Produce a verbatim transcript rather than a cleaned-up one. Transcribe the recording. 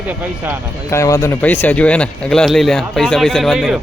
પૈસા. કાંઈ વાંધો નહીં, પૈસા જોઈએ ને, ગ્લાસ લઈ લે. પૈસા પૈસાની વાત નહીં.